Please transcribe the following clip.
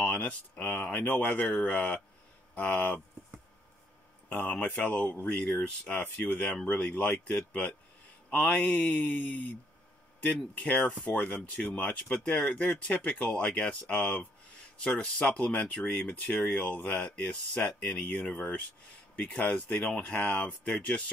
Honest. I know other my fellow readers, a few of them really liked it, but I didn't care for them too much. But they're typical, I guess, of sort of supplementary material that is set in a universe because they don't have, they're just